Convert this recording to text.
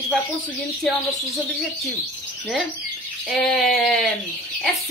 Vai conseguindo tirar nossos objetivos, né? É.